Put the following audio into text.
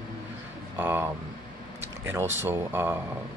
And also.